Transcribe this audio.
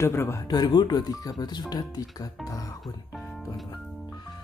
Udah berapa? 2023, berarti sudah 3 tahun, teman-teman.